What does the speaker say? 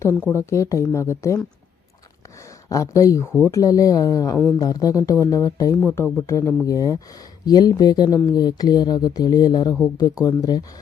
ತಂದ್ಕೊಡೋಕ್ಕೆ time ಆಗುತ್ತೆ. ಅರ್ಧ ಈ ಹೋಟ್ಲಲ್ಲೇ ಒಂದು ಅರ್ಧ ಗಂಟೆ, 1 ಅವರ್ ಟೈಮ್ ಹೊರ್ಟೋಗ್ಬಿಟ್ರೆ ನಮಗೆ ಎಲ್ಲಿ ಬೇಗ ನಮಗೆ ಕ್ಲಿಯರ್ ಆಗುತ್ತೆ ಹೇಳಿ, ಎಲ್ಲಾರು ಹೋಗಬೇಕು ಅಂದರೆ.